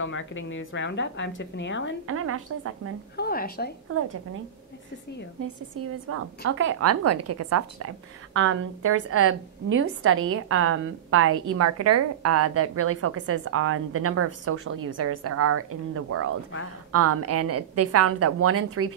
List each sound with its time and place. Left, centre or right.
0.0 s a woman's voice: left
2.0 s a woman's voice: right
3.2 s a woman's voice: left
5.4 s a woman's voice: right